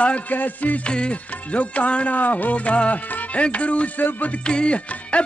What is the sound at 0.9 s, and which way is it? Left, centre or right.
Music, left.